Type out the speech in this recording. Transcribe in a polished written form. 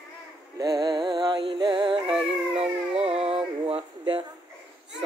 La ilaha illallah wahdah.